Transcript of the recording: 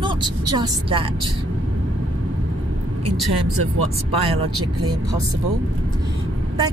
Not just that, in terms of what's biologically impossible.